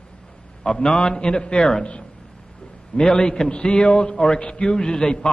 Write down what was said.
Of non-interference merely conceals or excuses a